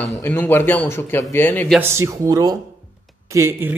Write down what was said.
E non guardiamo ciò che avviene, vi assicuro che il